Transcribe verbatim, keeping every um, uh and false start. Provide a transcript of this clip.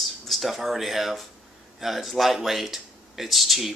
The stuff I already have. Uh, it's lightweight, it's cheap.